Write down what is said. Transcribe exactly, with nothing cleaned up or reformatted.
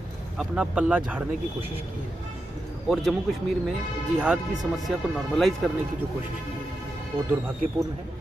अपना पल्ला झाड़ने की कोशिश की है और जम्मू कश्मीर में जिहाद की समस्या को नॉर्मलाइज करने की जो कोशिश की है, वो दुर्भाग्यपूर्ण है।